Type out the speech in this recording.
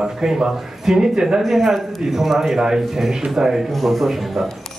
可以吗？请您简单介绍自己从哪里来，以前是在中国做什么的？